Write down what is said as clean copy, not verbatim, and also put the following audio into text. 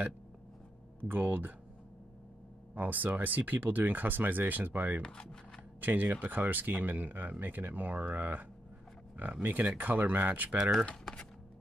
Gold. Also, I see people doing customizations by changing up the color scheme and making it more, making it color match better.